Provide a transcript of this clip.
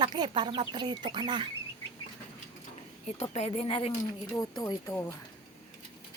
Laki para maprito ka na. Ito pwede na rin iluto ito.